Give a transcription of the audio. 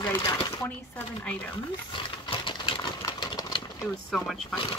I got 27 items. It was so much fun.